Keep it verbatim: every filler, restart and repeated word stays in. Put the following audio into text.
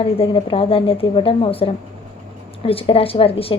తగిన ప్రాధాన్యత ఇవ్వడం అవసరం. వృశ్చిక రాశి వారికి.